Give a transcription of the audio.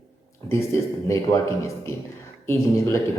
This is networking skill. এই জিনিসগুলো কীভাবে